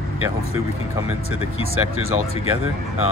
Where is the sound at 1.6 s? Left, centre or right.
Right.